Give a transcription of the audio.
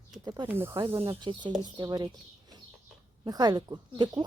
І тепер і Михайло навчиться їсти варити. Михайлику, ти кухар?